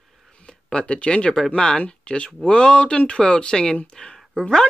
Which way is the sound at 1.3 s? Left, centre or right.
Centre.